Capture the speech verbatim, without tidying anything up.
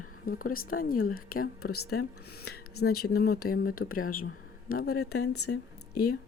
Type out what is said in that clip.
В використанні легке, просте. Значить, намотуємо ми ту пряжу на веретенці і